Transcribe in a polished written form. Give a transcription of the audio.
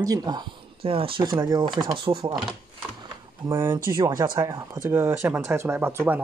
净啊，这样修起来就非常舒服啊。我们继续往下拆啊，把这个线盘拆出来，把主板拿。